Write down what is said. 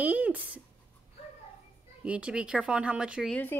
You need to be careful on how much you're using.